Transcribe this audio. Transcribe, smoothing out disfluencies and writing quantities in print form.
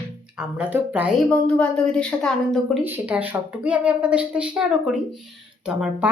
আমরা তো প্রায়ই বন্ধু বান্ধবীদের সাথে আনন্দ করি, সেটা সবটুকুই আমি আপনাদের সাথে শেয়ারও করি। তো আমার।